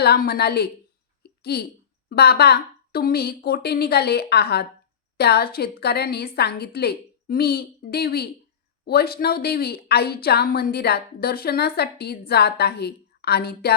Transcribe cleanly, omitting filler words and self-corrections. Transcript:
म्हणाले की, बाबा, तुम्ही कोठे निघाले आहात? त्या शेतकऱ्याने सांगितले, मी देवी वैष्णवदेवी आईच्या मंदिरात दर्शनासाठी जात आहे. आणि त्या.